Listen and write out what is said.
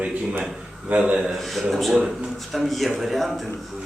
Які ми вели переговори. Ну, там є варіанти.